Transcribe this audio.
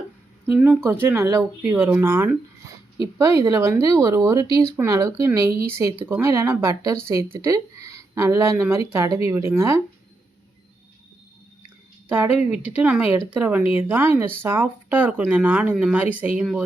இன்னும் கொஞ்சம் நல்லா உப்பி வரும் நான். இப்போ இதில் வந்து ஒரு டீஸ்பூன் அளவுக்கு நெய் சேர்த்துக்கோங்க. இல்லைன்னா பட்டர் சேர்த்துட்டு நல்லா இந்த மாதிரி தடவி விடுங்க. தடவி விட்டுட்டு நம்ம எடுத்துட வேண்டியது தான். இந்த சாஃப்டாக இருக்கும் இந்த நான் இந்த மாதிரி செய்யும்போது.